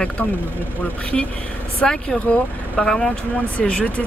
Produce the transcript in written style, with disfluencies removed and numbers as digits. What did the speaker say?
Rectangle, mais bon, pour le prix, 5 €. Apparemment tout le monde s'est jeté.